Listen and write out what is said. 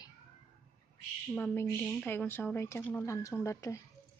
Mà mình thì không thấy con sâu đây, chắc nó lăn xuống đất rồi.